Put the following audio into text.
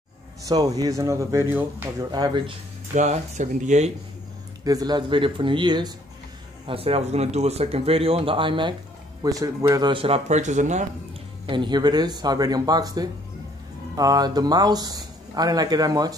So here's another video of your average guy, 78. This is the last video for New Year's. I said I was gonna do a second video on the iMac, whether should I purchase or not. And here it is. I already unboxed it. The mouse, I didn't like it that much.